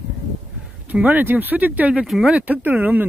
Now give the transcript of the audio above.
중간에 지금 수직 절벽 중간에 턱들은 없는.